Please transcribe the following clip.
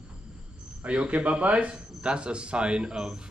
Are you okay, Babais? That's a sign of